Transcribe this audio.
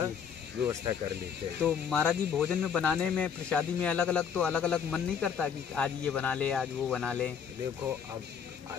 व्यवस्था कर लेते हैं। तो महाराज जी भोजन में बनाने में प्रसादी में अलग अलग, तो अलग अलग मन नहीं करता कि आज ये बना ले आज वो बना ले? देखो अब।